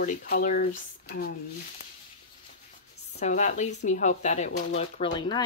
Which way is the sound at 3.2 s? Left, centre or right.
Left.